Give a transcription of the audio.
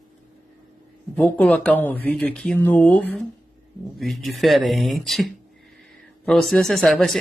Vou colocar um vídeo aqui novo, um vídeo diferente, para vocês acessarem.